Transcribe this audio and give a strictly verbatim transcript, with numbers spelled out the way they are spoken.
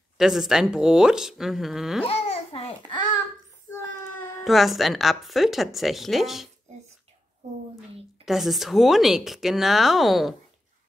Das ist ein Brot. Mhm. Das ist ein Apfel. Du hast einen Apfel, tatsächlich. Das ist Honig. Das ist Honig, genau.